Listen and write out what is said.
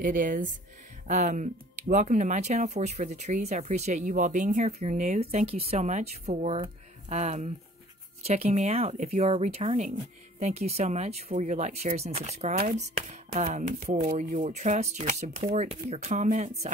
It is. Welcome to my channel, Forest for the Trees. I appreciate you all being here. If you're new, thank you so much for checking me out. If you are returning, thank you so much for your likes, shares, and subscribes, for your trust, your support, your comments.